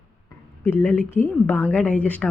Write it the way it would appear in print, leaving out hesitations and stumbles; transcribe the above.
పిల్లలకి బాగా డైజెస్ట్.